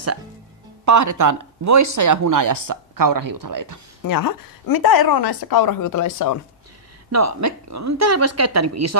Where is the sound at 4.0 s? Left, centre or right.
Left.